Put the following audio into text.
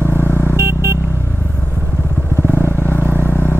(no speech)